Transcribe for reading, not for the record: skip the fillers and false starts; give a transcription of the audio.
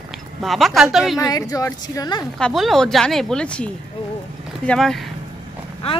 বাবা কাল তো আমি মায়ের জ্বর ছিল না, বললো, ও জানে, বলেছি ও যে আমার।